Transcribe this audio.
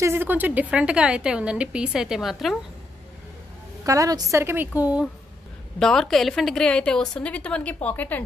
ఇది కొంచెం డిఫరెంట్గా అయితే ఉందండి పీస్ అయితే మాత్రం. కలర్ వచ్చేసరికి మీకు dark elephant grey అయితే వస్తుంది విత్ మనకి పాకెట్ అండ్.